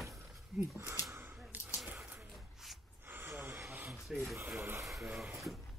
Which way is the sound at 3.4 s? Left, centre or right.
Right.